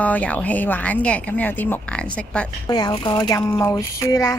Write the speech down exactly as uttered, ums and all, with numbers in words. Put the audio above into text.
遊戲玩嘅，咁有啲木顏色筆，有個任務書啦。